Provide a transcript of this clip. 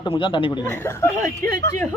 முடிஞ்சா தண்ணி குடிக்கணும்.